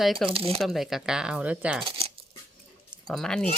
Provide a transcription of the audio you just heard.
ส่เครื่องปรุงส่ำใดกะกะเอาเด้อจ้า ประมาณนี้